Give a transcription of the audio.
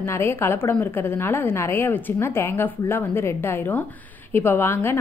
நிறைய கலப்படம் இருக்கிறதுனால அது நிறைய வச்சிங்கன்னா தேங்காய் ஃபுல்லாக வந்து ரெட் ஆயிரும். இப்போ வாங்க.